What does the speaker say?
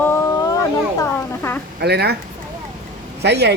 น้องตองนะคะ อะไรนะ ไซส์ใหญ่